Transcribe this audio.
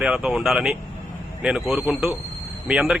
ఉండాలని నేను కోరుకుంటూ మీ అందరికీ.